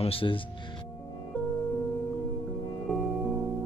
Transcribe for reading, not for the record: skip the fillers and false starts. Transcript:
Promises.